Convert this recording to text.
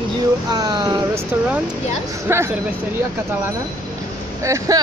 You a restaurant? Yes. La Cervecería Catalana.